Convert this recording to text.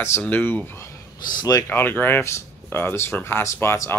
Got some new slick autographs. This is from Highspots.